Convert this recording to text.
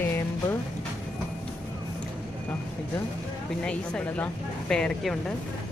ചേമ്പ്, ഇത് പിന്നെ ഈ സൈഡിലാ പേരയ്ക്കയുണ്ട്.